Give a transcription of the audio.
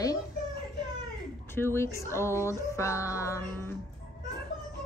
2 weeks old from.